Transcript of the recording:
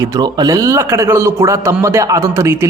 ಇದ್ರು. ಅಲ್ಲೆಲ್ಲ ಕಡೆಗಳಲ್ಲೂ ಕೂಡ ತಮ್ಮದೇ ಆದಂತ ರೀತಿಯಲ್ಲಿ.